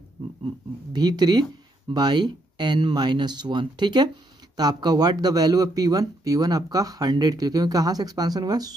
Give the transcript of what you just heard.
V3 by n minus 1, ठीक है। तो आपका what the value है P1, P1 आपका 100 किलो, क्योंकि कहाँ से एक्सपांशन हुआ है?